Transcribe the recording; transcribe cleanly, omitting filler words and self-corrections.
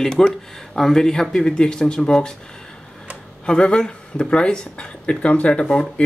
Good. I'm very happy with the extension box. However, the price, it comes at about